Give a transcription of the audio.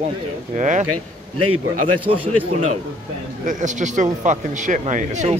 Want to. Yeah. Okay. Labour, are they socialist or no? It's just all fucking shit, mate. It's all